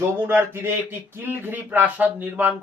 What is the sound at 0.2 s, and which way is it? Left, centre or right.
Speech, right.